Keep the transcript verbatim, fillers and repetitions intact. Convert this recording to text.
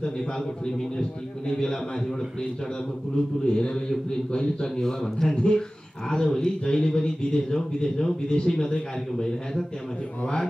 नेपालको film industry कुनै बेला माथिबाट प्लेन चढ्दा म पुलु पुलु हेरेर यो प्लेन कहिले चढ्ने होला भन्ठान्थे। आजभोलि जहिले पनि विदेश जाउँ विदेश जाउँ विदेशै मात्रै कार्यक्रम भइरहेको छ, त्यहाँमाथि अवार्ड।